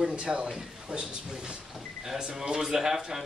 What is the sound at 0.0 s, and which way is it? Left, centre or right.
A man's voice, right.